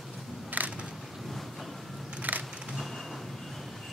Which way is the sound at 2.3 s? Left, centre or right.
Right.